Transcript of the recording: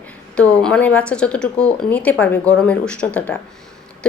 তো মানে বাচ্চা যতটুকু নিতে পারবে গরমের উষ্ণতাটা। তো।